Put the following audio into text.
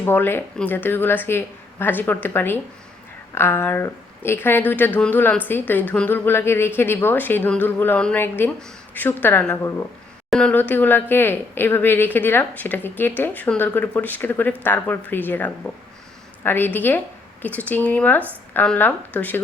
বলে, যাতে ওইগুলো আজকে ভাজি করতে পারি। আর এখানে দুইটা ধুন্দুল আনছি, তো এই ধুন্দুলগুলোকে রেখে দিব, সেই ধুন্দুলগুলো অন্য একদিন শুক্তা রান্না করব। জন্য লতিগুলাকে এইভাবে রেখে দিলাম, সেটাকে কেটে সুন্দর করে পরিষ্কার করে তারপর ফ্রিজে রাখবো। আর এদিকে কিছু চিংড়ি মাছ আনলাম, তো সেগুলো।